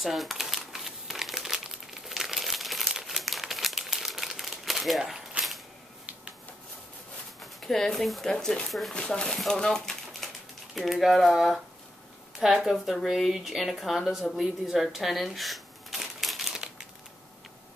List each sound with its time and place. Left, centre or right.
0.0 s crumpling: centre
7.6 s speech: centre
8.9 s speech: centre
14.3 s shuffling cards: centre